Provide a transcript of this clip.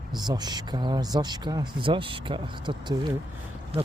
Zośka, Zośka, Zośka, ach to ty. No.